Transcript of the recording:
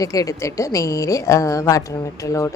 ഒക്കെ എടുത്തിട്ട് നേരെ വാട്ടർ മെട്രോയിലോട്ട്.